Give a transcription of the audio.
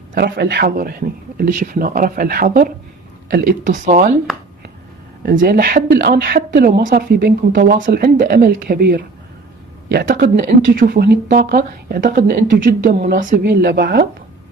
رفع الحظر هني اللي شفناه، رفع الحظر، الاتصال. زين، لحد الآن حتى لو ما صار في بينكم تواصل عنده أمل كبير، يعتقد ان أنتم، شوفوا هني الطاقة، يعتقد ان أنتم جدا مناسبين لبعض.